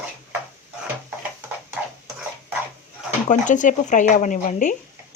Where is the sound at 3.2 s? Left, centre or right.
Left.